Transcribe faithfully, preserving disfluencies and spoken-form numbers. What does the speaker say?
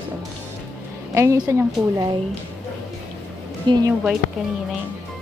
So, ayun yung isa niyang kulay. Yun yung white kanina eh.